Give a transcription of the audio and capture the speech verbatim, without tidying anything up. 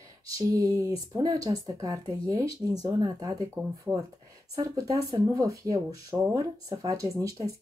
Și spune această carte, ieși din zona ta de confort. S-ar putea să nu vă fie ușor să faceți niște